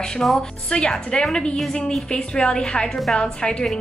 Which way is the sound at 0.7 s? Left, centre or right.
Centre.